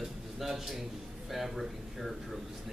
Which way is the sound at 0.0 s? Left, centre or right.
Centre.